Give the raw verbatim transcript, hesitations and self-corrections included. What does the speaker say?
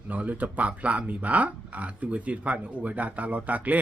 နော်လေတပဖလာမီပါအာသူဝတိဖာနေအိုဝဒါတာလောတာကလေ။